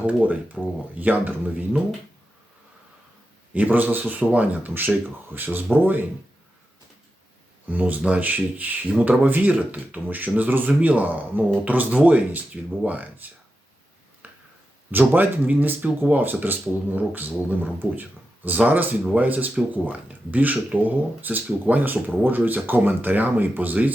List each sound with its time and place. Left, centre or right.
0.0 s speech: right
1.5 s speech: right
3.5 s speech: right
7.7 s speech: right
14.2 s a sound: right
14.8 s speech: right